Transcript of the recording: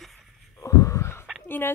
You know,